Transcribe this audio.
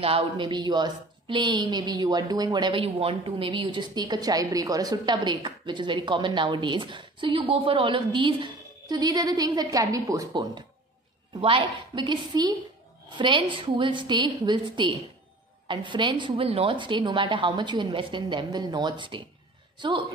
Out, maybe you are playing, maybe you are doing whatever you want to, maybe you just take a chai break or a sutta break, which is very common nowadays. So you go for all of these. So these are the things that can be postponed. Why? Because see, friends who will stay will stay, and friends who will not stay, no matter how much you invest in them, will not stay. So